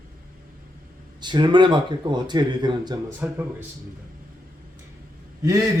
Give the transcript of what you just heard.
질문에 맞게끔 어떻게 reading하는지 한번 살펴보겠습니다. 이